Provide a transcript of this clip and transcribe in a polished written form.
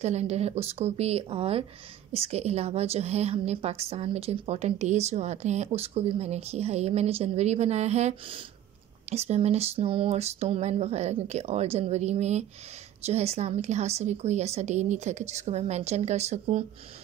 Calendar है उसको भी, और इसके अलावा जो है हमने पाकिस्तान में जो इम्पोर्टेंट डेज़ जो आते हैं उसको भी मैंने किया है। ये मैंने जनवरी बनाया है, इसमें मैंने स्नो और स्नोमैन वगैरह, क्योंकि और जनवरी में जो है इस्लामिक लिहाज से भी कोई ऐसा डे नहीं था कि जिसको मैं मेंशन कर सकूं।